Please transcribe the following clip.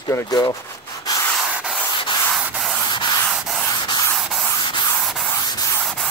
Going to go.